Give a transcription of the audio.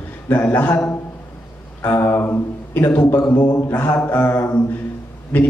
Na lahat inatupag mo, lahat.